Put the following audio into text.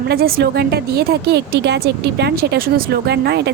আমরা যে স্লোগানটা দিয়ে থাকি, একটি গাছ একটি প্রাণ, সেটা শুধু স্লোগান নয়, এটা।